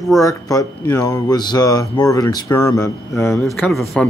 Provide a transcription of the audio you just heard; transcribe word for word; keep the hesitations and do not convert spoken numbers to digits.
It worked, but you know, it was uh, more of an experiment, and it's kind of a fun